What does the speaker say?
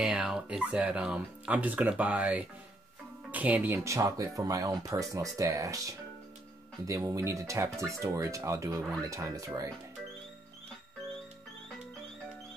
Now is that I'm just gonna buy candy and chocolate for my own personal stash. And then when we need to tap into storage, I'll do it when the time is right.